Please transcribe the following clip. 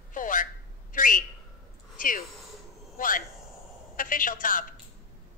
4, 3, 2, 1. Official top.